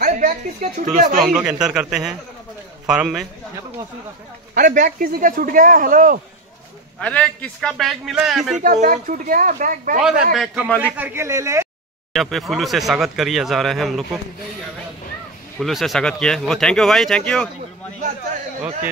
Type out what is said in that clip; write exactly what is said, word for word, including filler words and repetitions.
अरे बैग किसका छूट गया तो दोस्तों हम लोग एंटर करते हैं फार्म में। अरे बैग किसी का छूट गया? हेलो, अरे किसका बैग मिला है? किसी का बैग छूट गया? बैग बैग कौन है बैग का मालिक? करके ले ले। यहाँ पे फूलों से स्वागत करिए जा रहे हैं हम लोग को, फूलों से स्वागत किया है वो। Thank you भाई, thank you, okay.